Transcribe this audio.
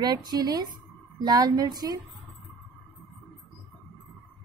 Red chilies, लाल मिर्ची।